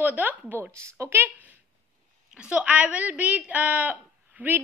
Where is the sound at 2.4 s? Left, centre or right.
Right.